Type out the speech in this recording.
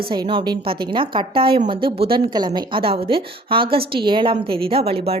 செய்யணும் அப்படின்னு பார்த்தீங்கன்னா கட்டாயம் வந்து புதன்கிழமை, அதாவது ஆகஸ்ட் 7ஆம் தேதி தான் வழிபாடு.